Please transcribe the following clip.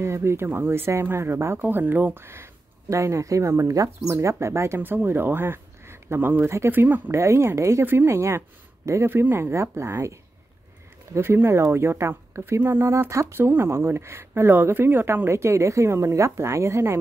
View cho mọi người xem ha, rồi báo cấu hình luôn. Đây nè, khi mà mình gấp lại 360 độ ha, là mọi người thấy cái phím không? Để ý nha, để ý cái phím này nha. Để cái phím này gấp lại, cái phím nó lồi vô trong, cái phím nó thấp xuống nè mọi người nè, nó lồi cái phím vô trong để chi? Để khi mà mình gấp lại như thế này.